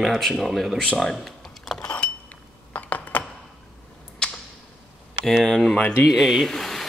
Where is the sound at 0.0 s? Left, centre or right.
Centre.